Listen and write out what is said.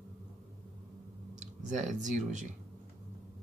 زائد 0 j.